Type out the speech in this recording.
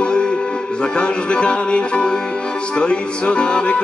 Za każdy kamień twój stoi co damy.